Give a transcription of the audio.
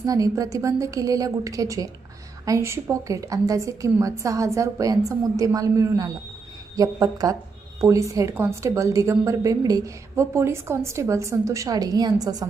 शासनाने प्रतिबंध केलेल्या गुटख्याचे 80 पॉकेट, अंदाजे किंमत 6,000 रुपयांचा मुद्देमाल मिळून आला. या पथकात police head constable Digambar Bembde व पोलीस कॉन्स्टेबल संतोष आडे यांचा समावेश.